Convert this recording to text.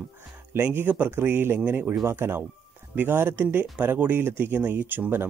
ലൈംഗിക പ്രക്രിയയിൽ എങ്ങനെ ഒഴിവാക്കാനാവും? വികാരത്തിന്റെ പരകോടിയിലെത്തിക്കുന്ന ഈ ചുംബനം.